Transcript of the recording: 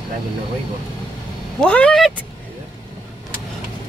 Driving the river. What? Yeah.